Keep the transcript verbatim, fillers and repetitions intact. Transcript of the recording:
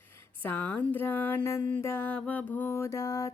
సాంద్రానందావబోధా.